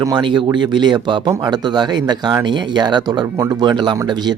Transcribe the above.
தீர்மானிக்கக்கூடிய விலையை பார்ப்போம். அடுத்ததாக இந்த காணியை யாரா தொடர்பு கொண்டு வேண்டலாம் என்ற விஷயத்தை.